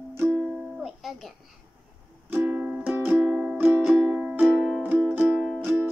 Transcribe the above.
Wait, again.